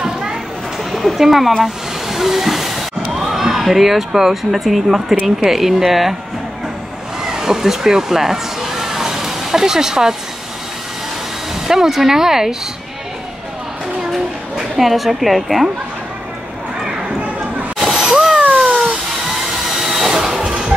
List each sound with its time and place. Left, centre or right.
0.0 s children playing: centre
0.9 s speech: centre
1.6 s hiss: centre
5.2 s a woman's voice: centre
7.2 s a sound: centre
11.6 s speech: centre
14.1 s a woman's voice: centre
17.8 s a sound: centre
18.3 s cat: right
19.2 s a sound: centre